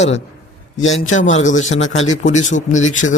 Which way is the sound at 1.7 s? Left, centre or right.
Left.